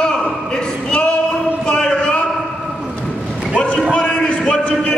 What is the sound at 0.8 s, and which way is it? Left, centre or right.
Singing, left.